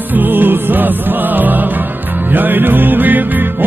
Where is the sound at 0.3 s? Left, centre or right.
Right.